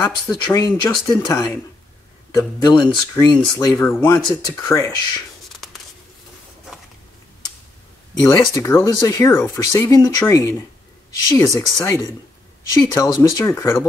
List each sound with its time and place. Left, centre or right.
0.0 s speech: centre
5.5 s writing: centre
8.1 s speech: centre